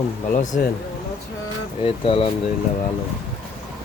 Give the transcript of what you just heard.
ভালো আছেন? এই তো আলহামদুলিল্লাহ ভালো।